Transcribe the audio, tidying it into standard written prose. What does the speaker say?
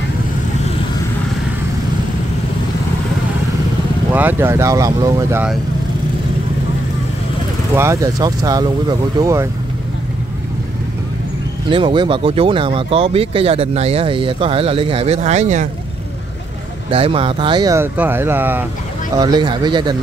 Quá trời đau lòng luôn rồi trời. Quá trời xót xa luôn quý bà cô chú ơi. Nếu mà quý bà cô chú nào mà có biết cái gia đình này thì có thể là liên hệ với Thái nha. Để mà Thái có thể là liên hệ với gia đình.